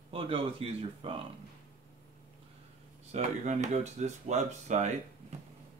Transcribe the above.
We'll go with use your phone. So you're going to go to this website.